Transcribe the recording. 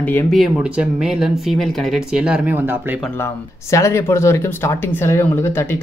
And MBA முடிச்ச male and female candidates எல்லாருமே வந்து அப்ளை பண்ணலாம். சேலரியை பொறுத்த வரைக்கும் ஸ்டார்டிங் சேலரி உங்களுக்கு 30.